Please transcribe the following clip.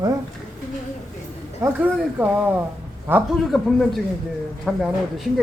어? 아, 그러니까. 아프니까 불면증이지. 잠이 안 오지. 신경.